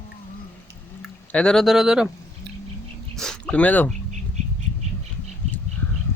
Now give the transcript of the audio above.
এই ধরো ধরো ধরো, তুমি দাও।